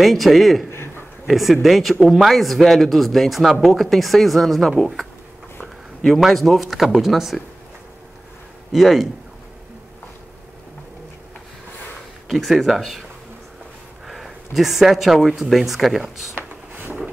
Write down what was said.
Dente aí, esse dente, o mais velho dos dentes na boca tem 6 anos na boca. E o mais novo acabou de nascer. E aí? O que vocês acham? De 7 a 8 dentes cariados.